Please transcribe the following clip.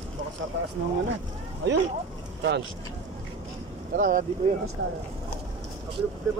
Baka sa taas ng ano. Ayun! Saan? Tara, dito yun. Problema.